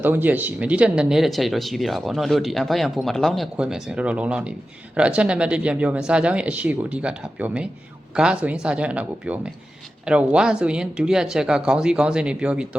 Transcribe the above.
၃ချက်ရှိမယ်ဒီထက်နည်းနည်းတဲ့ချက်တွေတော့ရှိသေးတာပေါ့နော်တို့ဒီ M5 M4 မှာဒီလောက်နဲ့ခွဲမယ်ဆိုရင်တော်တော်လုံလောက်နေပြီ။အဲ့တော့အချက်နံပါတ်1ပြန်ပြောမယ်စာကြောင်းရဲ့အရှေ့ကိုအဓိကထားပြောမယ်ကဆိုရင်စာကြောင်းရဲ့အနောက်ကိုပြောမယ်အဲ့တော့ဝဆိုရင်ဒုတိယချက်ကခေါင်းစည်းခေါင်းစဉ်တွေပြောပြီး